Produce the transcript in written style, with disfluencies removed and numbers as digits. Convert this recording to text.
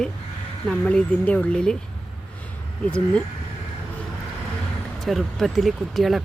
നമ്മളിതിന്റെ ഉള്ളിൽ ഇരുന്ന് ചെറുപ്പത്തിൽ കുട്ടികളൊക്കെ.